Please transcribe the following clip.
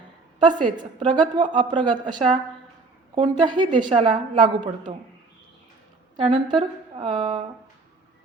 तसेच प्रगत व अप्रगत अशा कोणत्याही देशाला लागू पडतो. त्यानंतर.